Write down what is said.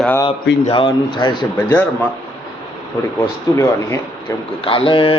ચા પીને જવાનું થાય છે બજારમાં, થોડીક વસ્તુ લેવાની છે, કેમ કે કાલે.